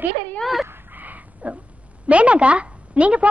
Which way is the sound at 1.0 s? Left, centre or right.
Right.